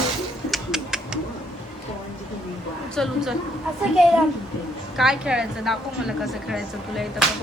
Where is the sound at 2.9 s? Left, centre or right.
Centre.